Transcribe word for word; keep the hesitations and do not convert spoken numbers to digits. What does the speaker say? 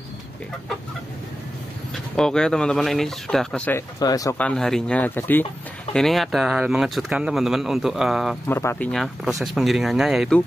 Oke. Oke teman-teman, ini sudah keesokan harinya. Jadi ini ada hal mengejutkan teman-teman untuk uh, merpatinya, proses penggiringannya, yaitu.